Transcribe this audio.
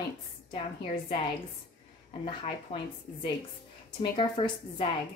Down here zags and the high points zigs. To make our first zag,